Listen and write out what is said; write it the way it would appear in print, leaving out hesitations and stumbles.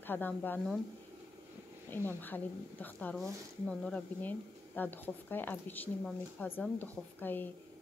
Кардам ба нон. Инам хали, духтаро, нонора бинен, дар духовкаи обычный ман мепазам, духовкаи.